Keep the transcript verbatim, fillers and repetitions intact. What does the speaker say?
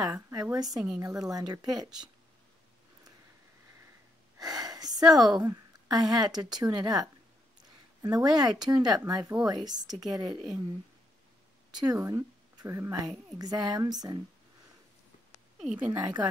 I was singing a little under pitch. So I had to tune it up. And the way I tuned up my voice to get it in tune for my exams, and even I got